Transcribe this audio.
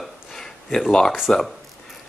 It locks up.